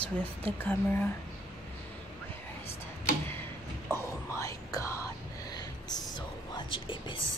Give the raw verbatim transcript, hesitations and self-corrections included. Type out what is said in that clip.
With the camera. Where is that? Oh my god. So much ibis.